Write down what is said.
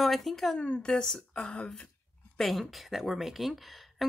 So I think on this bank that we're making, I'm